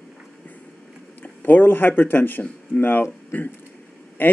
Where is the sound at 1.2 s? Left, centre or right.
Left.